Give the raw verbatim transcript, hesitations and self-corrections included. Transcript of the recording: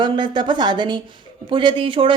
तपसाधनी पूजती षोडश.